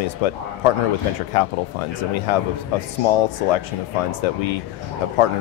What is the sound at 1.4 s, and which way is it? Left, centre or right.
Speech, left.